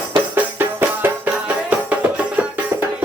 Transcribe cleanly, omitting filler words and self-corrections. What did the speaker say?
(no speech)